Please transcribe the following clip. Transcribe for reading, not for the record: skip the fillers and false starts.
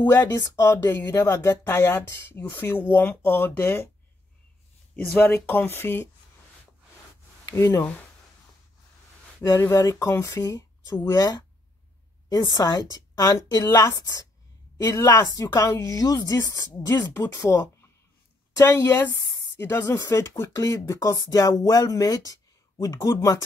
Wear this all day, you never get tired. You feel warm all day. It's very comfy, you know, very, very comfy to wear inside, and it lasts. It lasts. You can use this boot for 10 years. It doesn't fade quickly because they are well made with good material.